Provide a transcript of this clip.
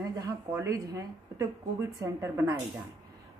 जहाँ कॉलेज हैं तो कोविड सेंटर बनाए जाएं।